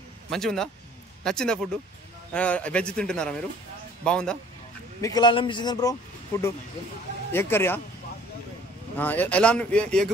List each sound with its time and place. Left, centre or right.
0.3 s speech: centre
5.0 s a man's voice: centre
8.9 s speech: centre